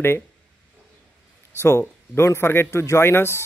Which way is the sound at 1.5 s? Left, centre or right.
Left.